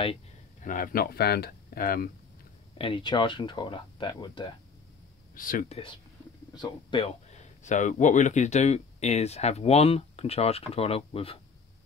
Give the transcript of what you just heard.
And I have not found any charge controller that would suit this sort of bill. So what we're looking to do is have one charge controller with